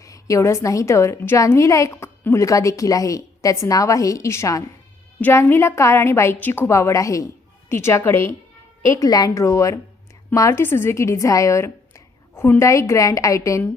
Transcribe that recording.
एवढंच नाही तर जान्हवीला एक मुलगा देखील आहे. त्याचं नाव आहे ईशान. जान्हवीला कार आणि बाईकची खूप आवड आहे. तिच्याकडे एक land rover, Maruti Suzuki Dzire, Hyundai grand i10.